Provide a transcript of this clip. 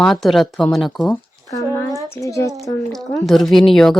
కామాతురత్వమునకు కామాతురత్వమునకు దుర్వినియోగ.